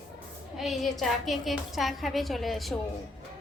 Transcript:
এই যে চা, কে কে চা খাবে চলে এসো।